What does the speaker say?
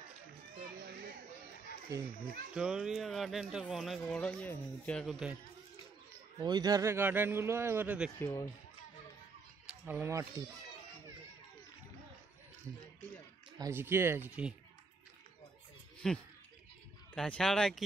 এই ভিক্টোরিয়া গার্ডেনটা অনেক বড় যে, এটা কোথায়? ওই ধারে গার্ডেনগুলো এবারে দেখতে পাবে। আলমাটি আজকে আজকে তাছাড়া কি।